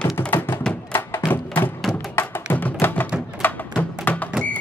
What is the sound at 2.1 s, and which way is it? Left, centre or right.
Music, left.